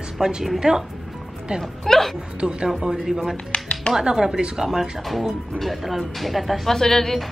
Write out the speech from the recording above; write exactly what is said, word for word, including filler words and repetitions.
Sponge ini, tengok, tengok. No. Uh, tuh tengok powdery banget. Aku nggak tahu kenapa dia suka Marcks, aku nggak terlalu naik ke atas. Pas udah di.